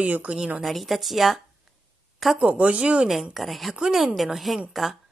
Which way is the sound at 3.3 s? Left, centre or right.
Centre.